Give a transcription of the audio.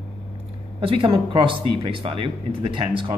As we come across the place value into the tens column,